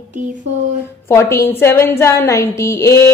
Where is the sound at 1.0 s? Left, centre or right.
Centre.